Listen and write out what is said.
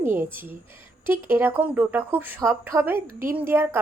নিয়েছি। ঠিক এরকম ডোটা খুব সফট হবে। ডিম দেওয়ার।